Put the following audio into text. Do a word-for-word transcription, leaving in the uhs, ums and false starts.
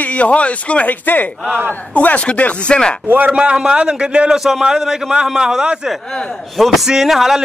Iyo hoo iskuma xigtee, ugaasku deeqsisana. War maahmaadanka dheelo Soomaalida mayka maahmaahdaase xubsiina hala.